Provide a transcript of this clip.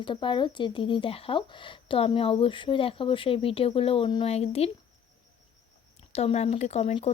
পারো যে দিদি দেখাও, তো আমি অবশ্যই দেখাবো সেই ভিডিওগুলো অন্য একদিন। তোমরা আমাকে কমেন্ট।